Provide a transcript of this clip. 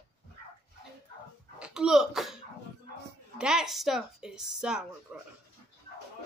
Look, that stuff is sour, bro.